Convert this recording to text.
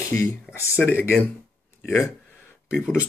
key. I said it again. Yeah? People just